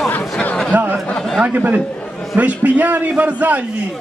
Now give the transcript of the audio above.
No, anche per Vespignani Barzagli.